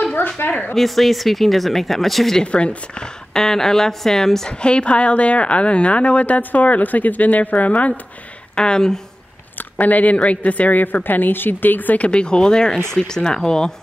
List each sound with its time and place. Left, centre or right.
0.4 s a woman's voice: left
0.7 s speech: centre
2.4 s a woman's voice: left
3.3 s a woman's voice: centre; by 7.9 s left
8.5 s speech: centre
9.6 s a woman's voice: left
12.1 s speech: centre